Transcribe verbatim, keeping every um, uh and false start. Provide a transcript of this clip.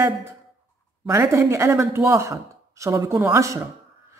معناتها هني element واحد، ان شاء الله بيكونوا عشرة.